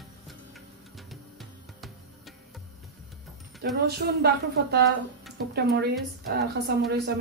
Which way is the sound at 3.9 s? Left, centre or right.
Right.